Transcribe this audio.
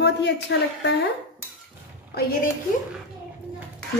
बहुत ही अच्छा लगता है। और ये देखिए।